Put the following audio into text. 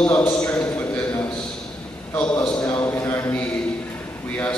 Up strength within us. Help us now in our need. We ask.